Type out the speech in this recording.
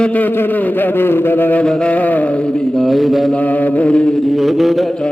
চলে যাবো বেলা বেলায়, বিদায় বেলা মোরে দিও গো দেখা।